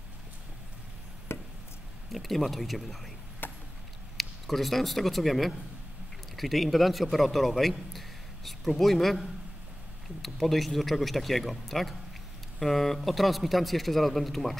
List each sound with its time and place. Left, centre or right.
1.3 s chop: left
2.1 s speech: centre
3.4 s chop: left
4.2 s speech: centre
10.2 s speech: centre